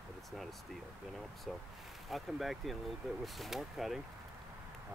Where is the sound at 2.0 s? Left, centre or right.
Centre.